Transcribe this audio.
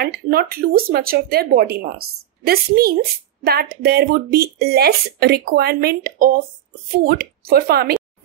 not lose much of their body mass. This means that there would be less requirement of food for farming.